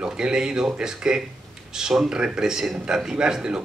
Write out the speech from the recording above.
Lo que he leído es que son representativas de lo